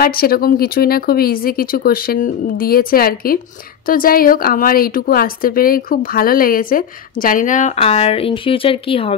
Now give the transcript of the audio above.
But সেরকম কিছুই না, খুব ইজি কিছু কোশ্চেন দিয়েছে আর কি। তো যাই হোক, আমার এইটুকু আসতে পেরেই খুব ভালো লেগেছে। জানি না আর ইন ফিউচার কী হবে।